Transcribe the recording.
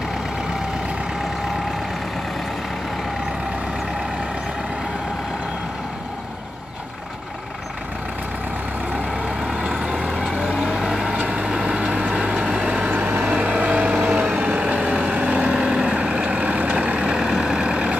(no speech)